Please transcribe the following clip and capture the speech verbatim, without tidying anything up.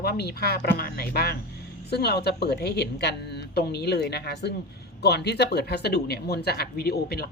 ว่ามีผ้าประมาณไหนบ้าง ซึ่งเราจะเปิดให้เห็นกันตรงนี้เลยนะคะ ซึ่งก่อนที่จะเปิดพัสดุเนี่ยมนจะอัดวิดีโอเป็นหลัก